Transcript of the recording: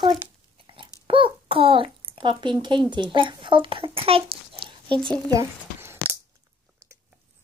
Popcorn. Popping candy. Popcorn.